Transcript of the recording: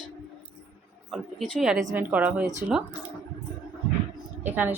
অল্প কিছুই অ্যারেঞ্জমেন্ট করা হয়েছিল এখানে।